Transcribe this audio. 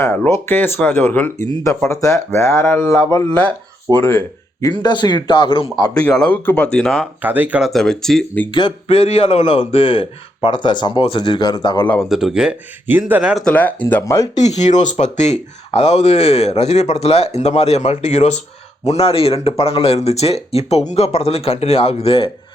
லோகேஷ் ராஜ் அவர்கள் இந்த படத்தை வேற லெவலில் ஒரு இண்டஸ்ட்ரி ஹிட் ஆகணும் அப்படிங்கிற அளவுக்கு பார்த்தீங்கன்னா கதைக்களத்தை வச்சு மிகப்பெரிய அளவில் வந்து படத்தை சம்பவம் செஞ்சுருக்காரு தகவலாம் வந்துட்டு இருக்கு. இந்த நேரத்தில் இந்த மல்டி ஹீரோஸ் பற்றி, அதாவது ரஜினி படத்தில் இந்த மாதிரி மல்டி ஹீரோஸ் முன்னாடி 2 படங்களில் இருந்துச்சு, இப்போ உங்கள் படத்துலையும் கண்டினியூ ஆகுது.